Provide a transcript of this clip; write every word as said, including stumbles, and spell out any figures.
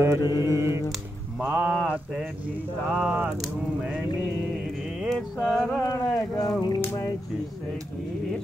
मात पिता तुम मेरे, शरण गहूँ मैं किसकी।